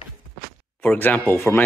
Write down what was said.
For example, for my